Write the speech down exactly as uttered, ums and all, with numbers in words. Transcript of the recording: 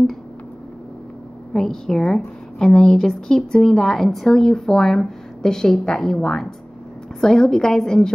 Right here. And then you just keep doing that until you form the shape that you want. So I hope you guys enjoy.